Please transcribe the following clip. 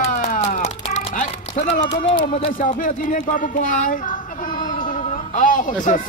来，圣诞老公公，我们的小朋友今天乖不乖？哦。